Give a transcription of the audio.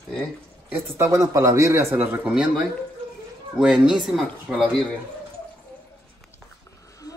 Esta está buena para la birria, se las recomiendo, ¿eh? Buenísima para la birria.